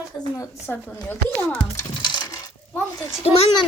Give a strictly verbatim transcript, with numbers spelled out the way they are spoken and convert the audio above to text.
Arkasına saklanıyor. Kıyamam. Mahmut çıkar. Dumanla.